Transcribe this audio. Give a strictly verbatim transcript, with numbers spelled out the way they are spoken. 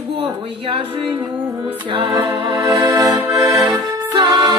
Другого я женюся.